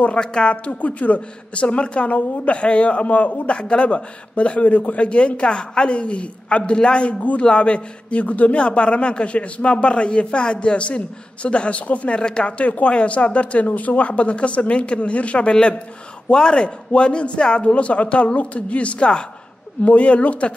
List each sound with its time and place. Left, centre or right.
0.0 s speech: left
12.2 s speech: left
15.5 s speech: centre
19.8 s speech: left